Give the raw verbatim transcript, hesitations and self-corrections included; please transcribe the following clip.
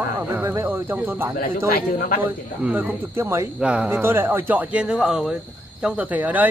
Ở với, với, với ở trong thôn bản thì tôi tôi, tôi không trực tiếp mấy. Dạ. Thì tôi lại ở trọ trên, tôi ở trong tập thể ở đây.